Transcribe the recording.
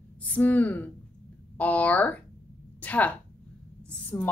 Sm, R, T, smart.